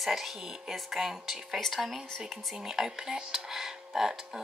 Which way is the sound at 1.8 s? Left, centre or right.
Centre.